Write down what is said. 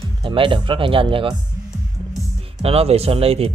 Thì máy đọc rất là nhanh nha các bạn. Nó nói về Sony thì.